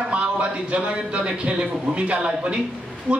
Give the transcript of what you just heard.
माओवादी जनयुद्धले खेलेको भूमिकालाई पनि।